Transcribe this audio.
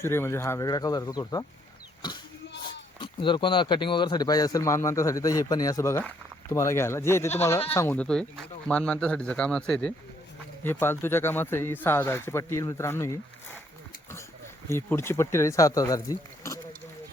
म्हणजे हा वेगळा कलर होतो थोडासा. जर कोणाला कटिंग वगैरेसाठी पाहिजे असेल मानमानतासाठी, तर हे पण आहे असं बघा. तुम्हाला घ्यायला जे आहे ते तुम्हाला सांगून देतोय. मानमानतासाठीचं कामाचं आहे ते. हे पालतूच्या कामाचं आहे. ही 6000ची पट्टी येईल मित्रांनो. ही ही पुढची पट्टी राहील 7000ची.